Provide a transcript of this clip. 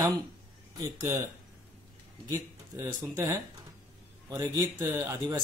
हम एक गीत सुनते हैं और ये गीत आदिवासी।